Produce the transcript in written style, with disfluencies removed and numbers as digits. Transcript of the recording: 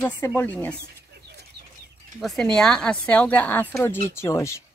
As cebolinhas. Vou semear a acelga Afrodite hoje.